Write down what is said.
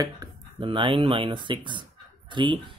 The 9 minus 6 3.